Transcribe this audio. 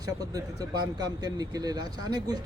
अशा पद्धतीचं बांधकाम त्यांनी केलेलं, अशा अनेक गोष्टी.